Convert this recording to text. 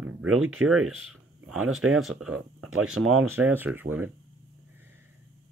Really curious. Honest answer. I'd like some honest answers, women.